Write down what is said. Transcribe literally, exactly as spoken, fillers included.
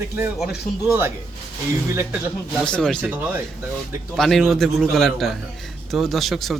দেখলে অনেক সুন্দরও লাগে। এই ইউভি লাইটটা যখন গ্লাসের বুঝতে পারছি। নিচে ধরা হয়, দেখো দেখতে অনেক সুন্দর, পানির মধ্যে ব্লু কালারটা। তো দর্শক।